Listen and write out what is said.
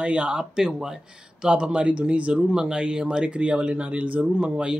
है या आप पे हुआ है, तो आप हमारी धुनी ज़रूर मंगाइए, हमारे क्रिया वाले नारियल ज़रूर मंगवाइए।